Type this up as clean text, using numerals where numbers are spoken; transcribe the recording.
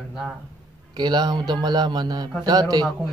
Na. Kailangan mo daw malaman na dati Kasi meron akong.